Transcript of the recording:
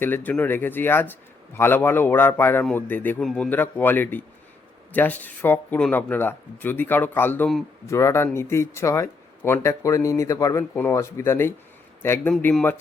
সেলের জন্য রেখেছি আজ ভালো ভালো ওড়ার পায়রার মধ্যে। দেখুন বন্ধুরা, কোয়ালিটি জাস্ট শখ করুন আপনারা। যদি কারো কালদম জোড়াটা নিতে ইচ্ছা হয়, কন্ট্যাক্ট করে নিয়ে নিতে পারবেন, কোনো অসুবিধা নেই। একদম ডিম।